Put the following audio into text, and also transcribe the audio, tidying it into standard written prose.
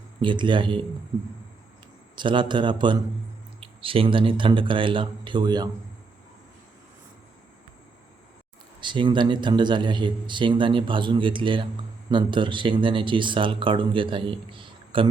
घेतले आहे. चला तर आपण शेंगदाणे थंड करायला ठेवूया. शेंगदाणे थंड झाले आहेत. शेंगदाणे भाजून घेतल्यानंतर शेंगदाण्याची साल काढून घेत आहे. कमी.